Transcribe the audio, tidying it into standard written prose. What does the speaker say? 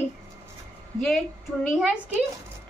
ये चुन्नी है इसकी।